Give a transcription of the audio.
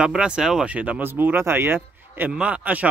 Sabra sew għax qiegħda miżbura tajjeb, imma għax.